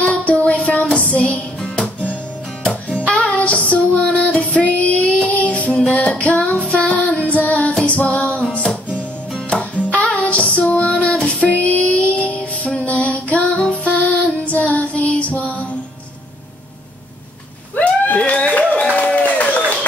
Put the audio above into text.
Away from the sea. I just wanna be free from the confines of these walls. I just wanna be free from the confines of these walls. Yeah!